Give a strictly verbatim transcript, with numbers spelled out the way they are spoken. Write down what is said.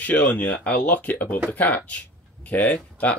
Shown you, I lock it above the catch. Okay, that's